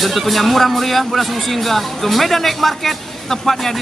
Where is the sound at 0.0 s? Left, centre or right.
Centre.